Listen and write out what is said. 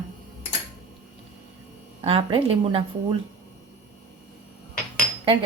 આ આપણે લીંબુના ફૂલ, કારણ કે.